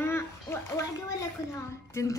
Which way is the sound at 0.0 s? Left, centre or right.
Centre.